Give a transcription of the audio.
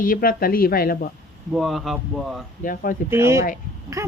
หยิบลอตเตอรี่ไว้แล้วบ่ บ่ครับ บ่ เดี๋ยวค่อยสิไปเอาไว้ ค